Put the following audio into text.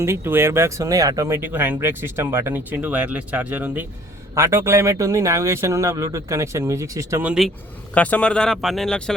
ఉంది. Two air bags ఉన్నాయి. Automatic hand brake system button ఇచ్చిండు. వైర్లెస్ చార్జర్ ఉంది. ఆటో క్లైమేట్ ఉంది. నావిగేషన్ ఉన్న Bluetooth connection, music system ఉంది. కస్టమర్ ధర 12 లక్షల.